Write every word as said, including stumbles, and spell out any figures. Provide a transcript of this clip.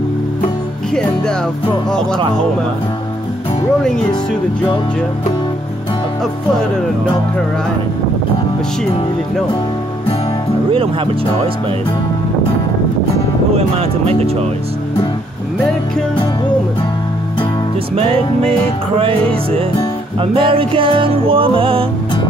Came down from Oklahoma, Oklahoma, rolling east to the Georgia, up further to North Carolina, but she didn't really know. I really don't have a choice, baby. Who am I to make a choice? American woman, Just make me crazy. American woman.